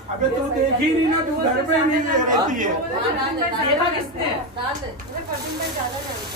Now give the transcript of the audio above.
अबे तू देख ही नहीं ना, तू घर पे नहीं रहती है। देखा किसने?